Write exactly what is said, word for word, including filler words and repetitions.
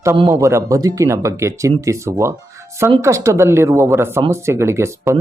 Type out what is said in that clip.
ತಮ್ಮವರ ಬದುಕಿನ ಬಗ್ಗೆ ಚಿಂತಿಸುವ, ಸಂಕಷ್ಟದಲ್ಲಿರುವವರ ಸಮಸ್ಯೆಗಳಿಗೆ ಸ್ಪಂದಿಸುವ.